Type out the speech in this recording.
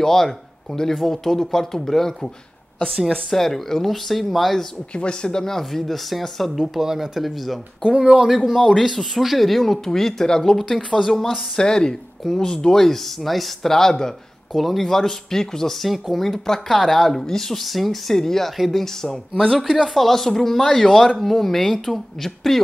Prior, quando ele voltou do Quarto Branco. Assim, é sério, eu não sei mais o que vai ser da minha vida sem essa dupla na minha televisão. Como meu amigo Maurício sugeriu no Twitter, a Globo tem que fazer uma série com os dois na estrada, colando em vários picos assim, comendo pra caralho. Isso sim seria redenção. Mas eu queria falar sobre o maior momento de Prior.